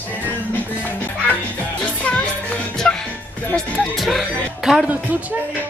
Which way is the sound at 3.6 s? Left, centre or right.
Centre.